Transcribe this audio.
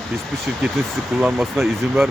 Hiçbir şirketin sizi kullanmasına izin vermeyin.